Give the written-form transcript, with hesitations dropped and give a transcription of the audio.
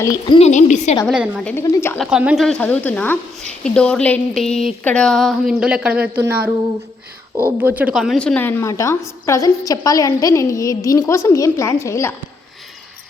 అని నేనేం డిసైడ్ అవ్వలేదన్నమాట. ఎందుకంటే చాలా కామెంట్లలో చదువుతున్నా, ఈ డోర్లు ఏంటి, ఇక్కడ విండోలు ఎక్కడ పెడుతున్నారు, ఓ బొచ్చెడు కామెంట్స్ ఉన్నాయన్నమాట. ప్రజెంట్ చెప్పాలి అంటే నేను దీనికోసం ఏం ప్లాన్ చేయలే.